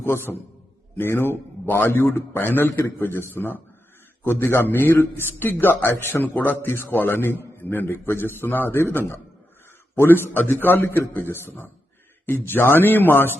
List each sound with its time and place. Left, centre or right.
0.0 s a man's voice: left